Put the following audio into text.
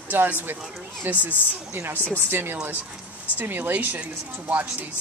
Does with this is, you know, some stimulation to watch these.